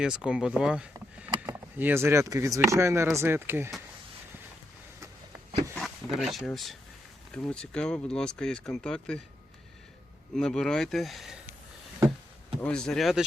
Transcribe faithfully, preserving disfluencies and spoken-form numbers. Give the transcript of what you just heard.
S Combo два. Є зарядки від звичайної розетки. До речі, ось, кому цікаво, будь ласка, є контакти. Набирайте. Ось зарядочка.